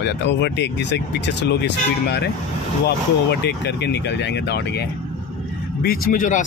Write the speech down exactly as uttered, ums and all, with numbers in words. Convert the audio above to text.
हो जाता है। ओवरटेक, जैसे पीछे से लोग स्पीड में आ रहे हैं वो आपको ओवरटेक करके निकल जाएंगे दौड़ के। बीच में जो रास्ता।